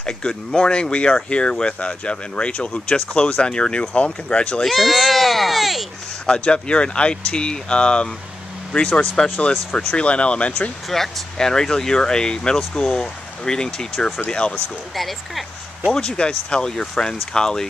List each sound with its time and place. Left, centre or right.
0.0 s speech: left
4.6 s speech: centre
6.2 s speech: left
10.9 s speech: centre
14.2 s speech: left
15.0 s speech: centre
15.9 s speech: centre